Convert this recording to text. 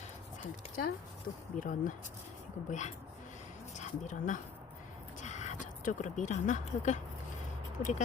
살짝 또 밀어넣어. 이거 뭐야? 자, 밀어넣어. 자, 저쪽으로 밀어넣어. 흙을. 뿌리가.